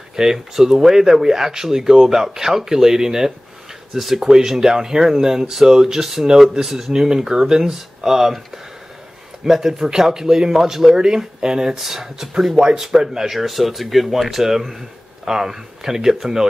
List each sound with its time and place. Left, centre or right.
0.1 s speech: centre
9.5 s speech: centre
13.3 s speech: centre